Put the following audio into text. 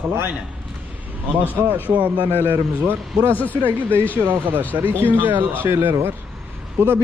Aynen. Ondan Başka şu anda nelerimiz var? Burası sürekli değişiyor arkadaşlar. İkinci el şeyler var. Bu da.